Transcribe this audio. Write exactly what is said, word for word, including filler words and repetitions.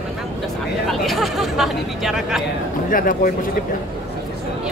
Memang udah saatnya kali ya dibicarakan. Artinya ada poin positif ya? Ya.